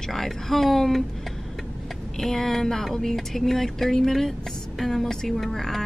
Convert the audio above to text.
Drive home, and that will take me like 30 minutes, and then we'll see where we're at.